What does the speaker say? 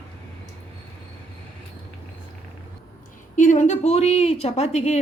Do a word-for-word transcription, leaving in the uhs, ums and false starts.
இது வந்து பூரி சப்பாத்திக்கு.